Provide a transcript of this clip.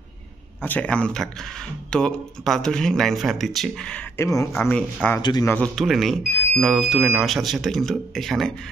আচ্ছা এমন থাক। তো 5.95 দিচ্ছি এবং আমি যদি নজল তুলে নিই, নজল তুলে নেওয়ার সাথে সাথে কিন্তু এখানে